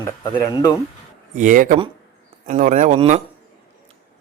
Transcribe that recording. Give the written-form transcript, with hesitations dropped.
അത് രണ്ടും ഏകം എന്ന് പറഞ്ഞാൽ ഒന്ന്.